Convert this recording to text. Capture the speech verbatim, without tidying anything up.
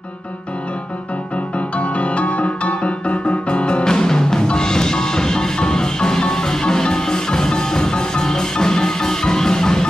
(no speech)